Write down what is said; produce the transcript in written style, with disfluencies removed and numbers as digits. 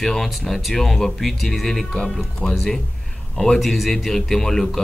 Différentes natures, on va plus utiliser les câbles croisés, on va utiliser directement le câble.